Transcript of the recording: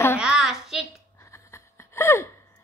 Shit.